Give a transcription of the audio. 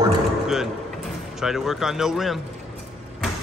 Good. Try to work on no rim.